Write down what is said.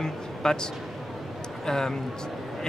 But